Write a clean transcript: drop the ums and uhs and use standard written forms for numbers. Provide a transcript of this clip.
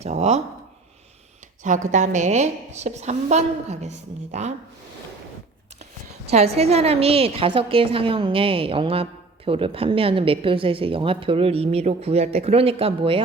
자, 그 다음에 13번 가겠습니다. 자, 세 사람이 5개의 상영의 영화표를 판매하는 매표소에서 영화표를 임의로 구매할 때, 그러니까 뭐예요?